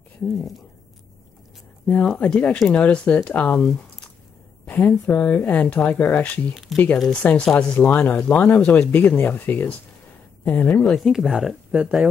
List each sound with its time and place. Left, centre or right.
1.9 s speech: centre
6.7 s speech: centre
7.1 s speech: centre
7.7 s speech: left
11.0 s speech: centre
11.7 s speech: centre